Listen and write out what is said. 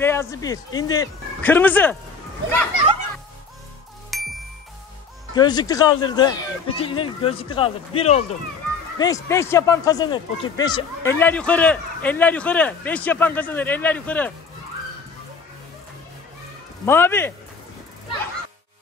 Beyazlı bir. İndir. Kırmızı. Gözlüklü kaldırdı. Bütün ileri gözlüklü kaldırdı. Bir oldu. 5 yapan kazanır. Otur 5. Eller yukarı. Eller yukarı. 5 yapan kazanır. Eller yukarı. Mavi.